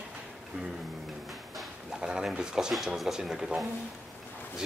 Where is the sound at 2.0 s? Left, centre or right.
Centre.